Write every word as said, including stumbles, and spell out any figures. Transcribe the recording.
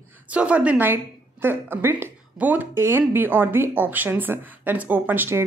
So for the ninth bit, both A and B are the options, that is open state.